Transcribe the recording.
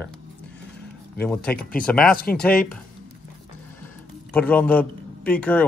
Then we'll take a piece of masking tape, put it on the beaker, and